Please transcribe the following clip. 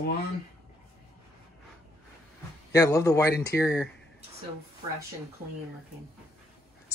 One. Yeah, I love the white interior. So fresh and clean looking.